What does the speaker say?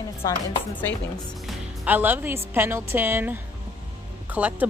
It's on Instant Savings. I love these Pendleton collectible.